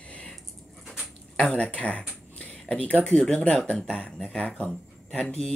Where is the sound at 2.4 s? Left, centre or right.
Left.